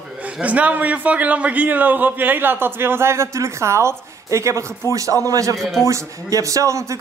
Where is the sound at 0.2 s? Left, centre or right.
Right.